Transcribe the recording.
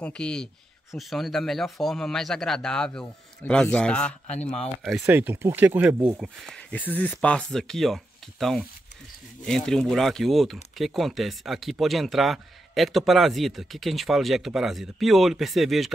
Com que funcione da melhor forma, mais agradável, o bem-estar animal. É isso aí, então. Por que que o reboco? Esses espaços aqui, ó, que estão entre um buraco e outro, o que que acontece? Aqui pode entrar ectoparasita. O que que a gente fala de ectoparasita? Piolho, percevejo,